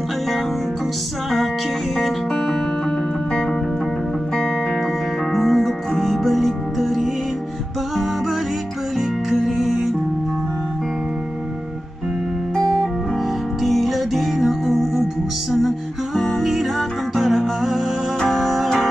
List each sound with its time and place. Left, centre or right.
2.0 s music: centre
5.3 s music: centre
9.3 s music: centre
12.5 s music: centre
13.6 s music: centre
16.2 s music: centre